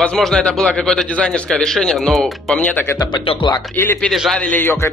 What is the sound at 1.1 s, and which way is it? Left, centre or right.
Speech, left.